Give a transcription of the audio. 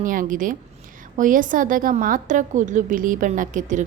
ಆಗಿದೆ. ವಯಸ್ಸಾದಾಗ ಮಾತ್ರ ಕೂದಲು ಬಿಳಿ ಬಣ್ಣಕ್ಕೆ ತಿರುಗುತ್ತೆ.